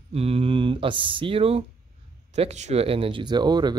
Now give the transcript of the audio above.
A zero texture energy, the aura.